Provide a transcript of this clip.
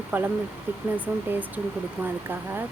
குழம்பு திக்னஸும் டேஸ்ட்டும் கொடுக்கும். அதுக்காக.